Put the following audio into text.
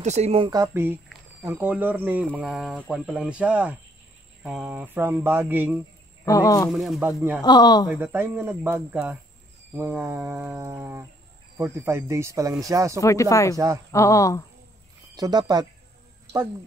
Ito sa imong copy, ang color ni mga kuan pa lang ni siya. From bagging, kani mo man ang bag niya. By the time nga nagbag ka, mga 45 days pa lang ni siya. So 45. Kulang pa siya. Oo. So dapat pag